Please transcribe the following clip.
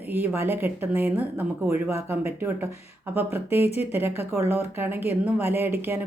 ഈ വല കെട്ടുന്നതെന്ന് നമുക്ക് ഒഴിവാക്കാൻ പറ്റും കേട്ടോ. അപ്പോൾ പ്രത്യേകിച്ച് തിരക്കൊക്കെ ഉള്ളവർക്കാണെങ്കിൽ എന്നും വലയടിക്കാനൊക്കെ.